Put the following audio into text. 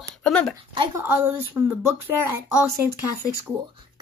Remember, I got all of this from the book fair at All Saints Catholic School.